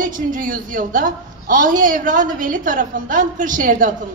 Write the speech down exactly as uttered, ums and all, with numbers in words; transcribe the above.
üçüncü yüzyılda Ahi Evran-ı Veli tarafından Kırşehir'de atılmıştır.